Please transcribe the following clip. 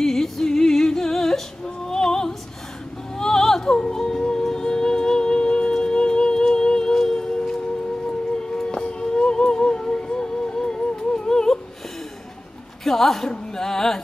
Une chance à toi. Carmen.